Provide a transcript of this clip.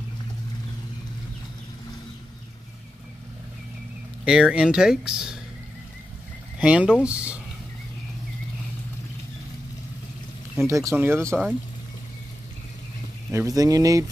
Air intakes, handles, intakes on the other side. Everything you need.